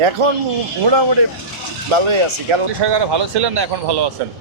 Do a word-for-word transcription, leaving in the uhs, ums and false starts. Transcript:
এখন মোটামুটি ভালোই আছি, কারণ সরকার ভালো ছিলেন না এখন ভালো আছেন?